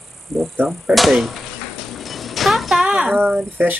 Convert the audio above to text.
Botão, aperta aí. Ah, tá. Ah, ele fecha.